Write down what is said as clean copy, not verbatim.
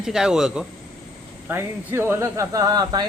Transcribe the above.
काय ओळख हो? ताईंची ओळख आता ताई.